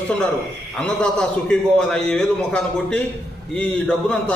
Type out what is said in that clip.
వస్తున్నారు. అన్నదాత సుఖీభవ అని 5,000 ముఖాన్ని కొట్టి ఈ డబ్బునంతా.